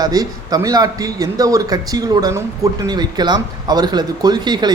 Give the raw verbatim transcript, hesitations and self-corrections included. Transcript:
தமிழ்நாட்டில் எந்த ஒரு கட்சிகளுடனும் கூட்டணி வைக்கலாம். அவர்களது கொள்கைகளை.